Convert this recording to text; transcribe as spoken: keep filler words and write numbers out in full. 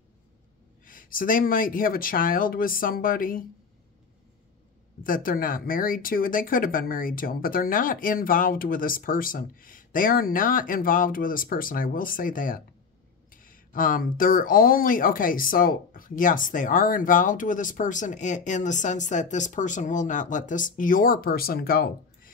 So they might have a child with somebody that they're not married to. They could have been married to them, but they're not involved with this person. They are not involved with this person. I will say that. Um, they're only, okay, so yes, they are involved with this person in, in the sense that this person will not let this, your person go.